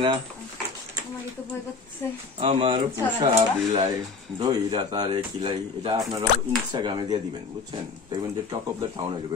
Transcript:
না। আমাকে তো ভয় করছে। আমার পোষা বিলাই ধইরা তারে কিলাই, এটা আপনারা ইনস্টাগ্রামে দিয়ে দিবেন, বুঝছেন? দেখবেন যে talk of the town হয়ে যাবে।